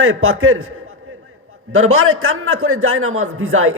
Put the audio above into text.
পাকের দরবারে কান্না করে যায় নামাজ ভিজায়।